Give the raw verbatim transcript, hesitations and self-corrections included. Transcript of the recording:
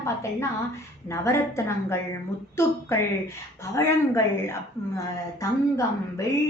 பார்த்தேன்னா நவரத்னங்கள், முத்துக்கள், பவழங்கள், தங்கம், வெள்ளி.